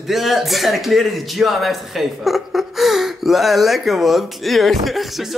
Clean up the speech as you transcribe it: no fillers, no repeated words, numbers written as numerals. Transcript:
Dit zijn de kleren die Gio aan mij heeft gegeven. Lekker man. Hier, echt zo.